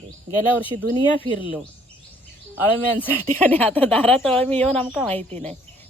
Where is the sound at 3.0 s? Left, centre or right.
Centre.